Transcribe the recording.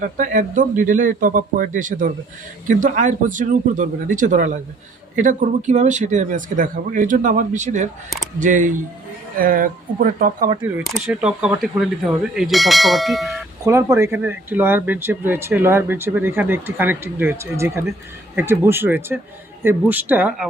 একদম নিডেলের top up পয়েন্টে এসে ধরবে, কিন্তু আয়ের পজিশনের উপর ধরবে না, নিচে ধরা লাগবে। এটা করবো কীভাবে সেটাই আমি আজকে দেখাবো। এই জন্য আমার মেশিনের যেই উপরে টপ কাভারটি রয়েছে সেই টপ কাভারটি খুলে নিতে হবে। এই যে টপ কাভারটি খোলার পরে এখানে একটি লয়ার বেঞ্চেপ রয়েছে, লয়ার বেঞ্চেপের এখানে একটি কানেক্টিং রয়েছে, যেখানে একটি বুশ রয়েছে। এই বুশটা